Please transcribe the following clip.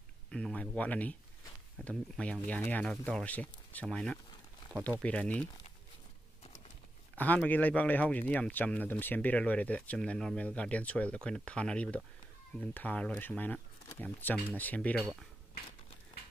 ꯅꯨꯡꯉꯥꯏꯕ ꯋꯥꯠꯂꯅꯤ꯫ ꯑꯗꯨꯝ ꯃꯌꯥꯝ ꯌꯥꯅ ꯌꯥꯅꯕ ꯑꯗꯨꯝ ꯇꯧꯔꯁꯤ꯫ ꯁꯨꯃꯥꯏꯅ ꯈꯣꯠꯇꯣꯛꯄꯤꯔꯅꯤ꯫ ꯑꯍꯥꯟꯕꯒꯤ ꯂꯩꯕꯥꯛ ꯂꯩꯍꯥꯎꯁꯤꯗꯤ ꯌꯥꯝ ꯆꯝꯅ ꯑꯗꯨꯝ ꯁꯦꯝꯕꯤꯔ ꯂꯣꯏꯔꯦꯗ, ꯆꯨꯝꯅ normal garden soil ꯑꯩꯈꯣꯏꯅ ꯊꯥꯅꯔꯤꯕꯗꯣ ꯑꯗꯨꯝ ꯊꯥꯔ ꯂꯣꯏꯔꯦ꯫ ꯁꯨꯃꯥꯏꯅ ꯌꯥꯝ ꯆꯝꯅ ꯁꯦꯝꯕꯤꯔꯕ꯫